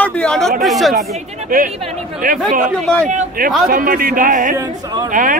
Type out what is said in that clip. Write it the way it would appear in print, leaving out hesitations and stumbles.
We are not Christians. If somebody died and